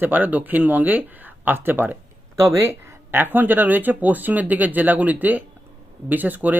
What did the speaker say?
পারে, দক্ষিণবঙ্গে আসতে পারে। তবে এখন যেটা রয়েছে পশ্চিমের দিকের জেলাগুলিতে, বিশেষ করে